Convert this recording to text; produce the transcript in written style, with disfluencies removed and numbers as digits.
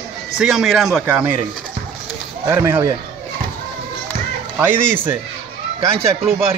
Sigan mirando acá, miren. Agárreme, Javier. Ahí dice, Cancha Club Barrio.